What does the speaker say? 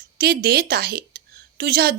ते देत आहेत. तुझ्या.